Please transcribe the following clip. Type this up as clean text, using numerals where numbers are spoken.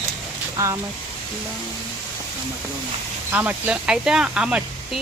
ఆ మట్టిలో అయితే ఆ మట్టి.